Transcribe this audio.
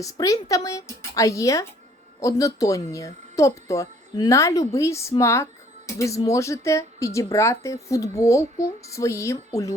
З принтами, а є однотонні. Тобто на будь-який смак ви зможете підібрати футболку своїм улюбленим.